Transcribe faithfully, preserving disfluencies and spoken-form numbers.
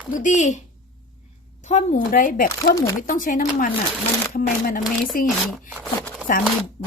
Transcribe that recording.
ดูดิ ทอดหมูไรแบบทอดหมูไม่ต้องใช้น้ำมันอ่ะ มันทำไมมัน Amazing อย่างนี้ สามี